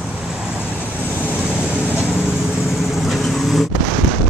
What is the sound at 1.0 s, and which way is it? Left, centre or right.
Vehicle, right.